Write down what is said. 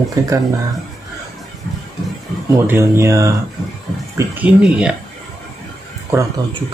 Mungkin karena modelnya bikini ya, kurang tahu juga.